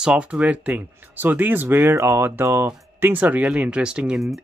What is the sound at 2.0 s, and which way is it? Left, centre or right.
Speech, right.